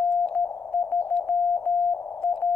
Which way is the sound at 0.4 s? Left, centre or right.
Left.